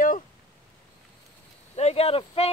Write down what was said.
They got a fan.